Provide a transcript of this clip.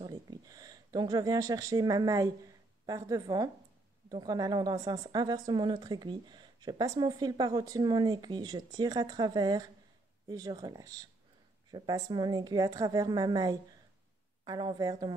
L'aiguille. Donc je viens chercher ma maille par devant, donc en allant dans le sens inverse de mon autre aiguille. Je passe mon fil par au-dessus de mon aiguille, je tire à travers et je relâche. Je passe mon aiguille à travers ma maille à l'envers de mon